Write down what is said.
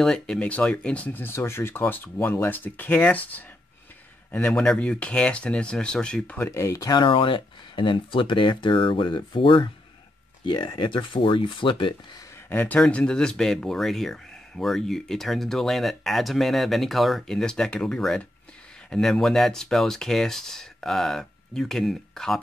It makes all your instants and sorceries cost 1 less to cast. And then whenever you cast an instant or sorcery, put a counter on it, and then flip it after, what is it, 4? Yeah, after 4, you flip it, and it turns into this bad boy right here, where it turns into a land that adds a mana of any color. In this deck, it'll be red. And then when that spell is cast, you can copy.